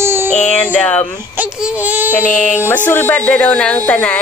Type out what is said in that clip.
And kaning masulbad na daw na ang tanan.